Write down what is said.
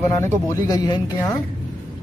बनाने को बोली गई है इनके यहाँ।